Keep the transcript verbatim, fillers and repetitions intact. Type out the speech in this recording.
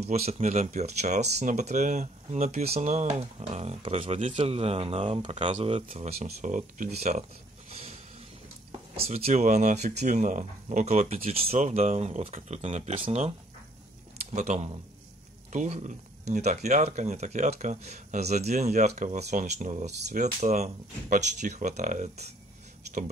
восемьдесят миллиампер час на батарее написано, а производитель нам показывает восемьсот пятьдесят. Светила она эффективно около пяти часов, да, вот как тут и написано. Потом туш, не так ярко, не так ярко. За день яркого солнечного света почти хватает, чтобы